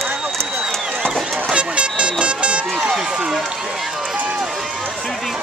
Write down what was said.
He went too deep too soon. Too deep.